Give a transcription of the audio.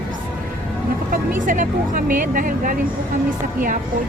Nakapagmisa na po kami dahil galing po kami sa Quiapo.